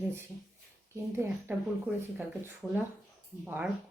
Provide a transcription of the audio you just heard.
গেছি, কিন্তু একটা ভুল করেছি, কালকে ছোলা বার।